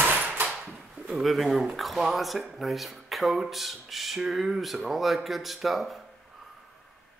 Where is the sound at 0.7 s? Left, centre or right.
Right.